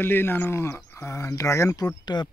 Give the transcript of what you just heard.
ಅಲ್ಲಿ ನಾನು dragon fruit.